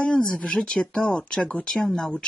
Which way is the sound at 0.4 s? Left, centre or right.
Centre.